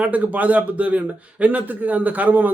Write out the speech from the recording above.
நாட்டுக்கு பாதுகாப்பு தேவை. என்னத்துக்கு அந்த கர்மம்?